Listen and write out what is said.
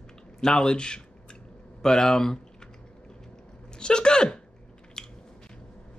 Knowledge. But it's just good.